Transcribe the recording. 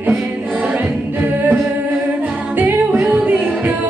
And surrender. There will be no.